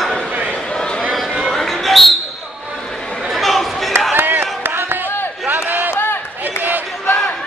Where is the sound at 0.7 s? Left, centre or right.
Centre.